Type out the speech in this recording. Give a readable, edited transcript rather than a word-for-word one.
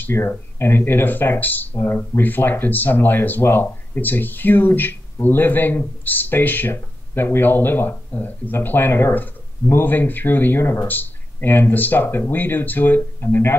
And it affects reflected sunlight as well. It's a huge living spaceship that we all live on, the planet Earth, moving through the universe. And the stuff that we do to it and the natural